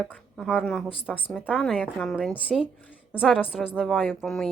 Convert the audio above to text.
Гарна густа сметана, як на млинці. Зараз розливаю по моїй.